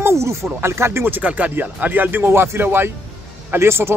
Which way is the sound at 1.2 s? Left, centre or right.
Right.